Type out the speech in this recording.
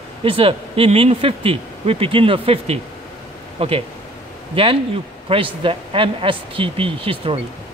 It means 50. We begin with 50. Okay. Then you press the MSTB history.